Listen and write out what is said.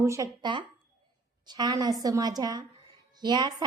शकता, छान असं माझ्या या.